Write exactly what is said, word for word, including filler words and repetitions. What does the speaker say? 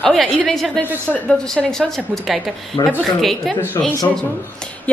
Oh ja, iedereen zegt net dat, dat we Selling Sunset moeten kijken. Hebben we Maar dat is zo- gekeken? Het is zo Eén seizoen? soperig.